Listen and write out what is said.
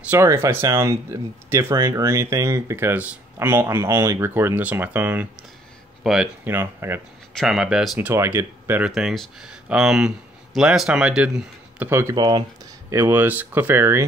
Sorry if I sound different or anything, because I'm only recording this on my phone. But, you know, I got to try my best until I get better things. Last time I did the Pokeball, it was Clefairy.